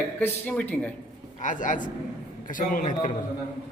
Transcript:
कशाची मीटिंग आहे? आज कशामुळे नाहीत कर्मचारी?